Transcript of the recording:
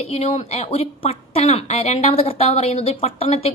ഒരു പട്ടണം, രണ്ടാമത് കർത്താവ് പറയുന്നത് ഒരു പട്ടണത്തെ.